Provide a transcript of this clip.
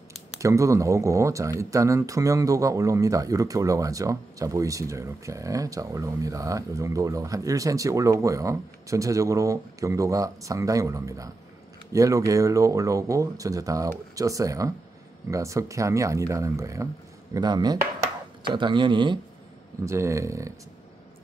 경도도 나오고, 자, 일단은 투명도가 올라옵니다. 이렇게 올라와죠. 자, 보이시죠? 이렇게. 자, 올라옵니다. 요 정도 올라오고, 한 1cm 올라오고요. 전체적으로 경도가 상당히 올라옵니다. 옐로우 계열로 올라오고 전체 다 쪘어요. 그러니까 석회암이 아니라는 거예요. 그 다음에 자, 당연히 이제